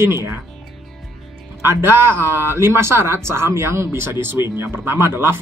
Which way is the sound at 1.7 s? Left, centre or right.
Right.